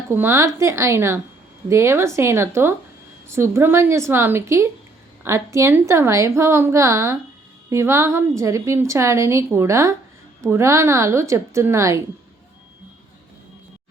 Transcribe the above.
కుమార్తె అయిన దేవసేనతో సుబ్రహ్మణ్య స్వామికి అత్యంత వైభవంగా వివాహం జరిపించాడని కూడా పురాణాలు చెప్తున్నాయి.